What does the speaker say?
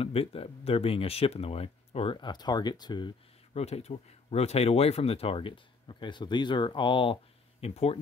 there being a ship in the way or a target to rotate toward. Rotate away from the target. Okay, so these are all important.